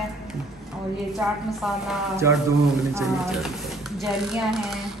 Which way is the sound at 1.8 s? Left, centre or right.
Centre.